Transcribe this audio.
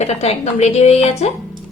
ব্যাটারটা একদম রেডি হয়ে গেছে।